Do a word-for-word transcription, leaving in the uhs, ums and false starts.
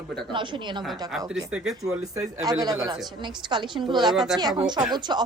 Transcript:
টাকা। নয়শো নিরানব্বই টাকা, আটত্রিশ থেকে চুয়াল্লিশ সাইজ অ্যাভেলেবেল আছে। নেক্সট কালেকশন গুলো দেখাচ্ছি এখন, সব হচ্ছে।